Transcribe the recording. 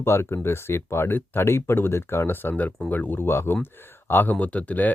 பார்க்கின்ற செயற்பாடு தடைப்படுவதற்கான சந்தர்ப்பங்கள் உருவாகும். ஆக மொத்தத்தில்